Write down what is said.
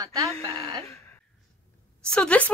Not that bad. So this